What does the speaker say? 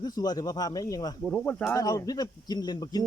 คือสัวแต่ว่าพาแม่งเอียงวะ บวช 6 พรรษา เอานี่ แต่กินเล่นบ่กิน